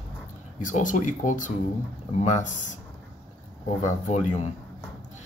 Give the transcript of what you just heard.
Is also equal to mass over volume.